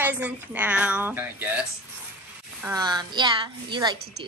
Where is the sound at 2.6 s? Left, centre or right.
Centre.